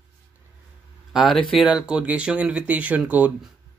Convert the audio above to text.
Referral code guys, yung invitation code.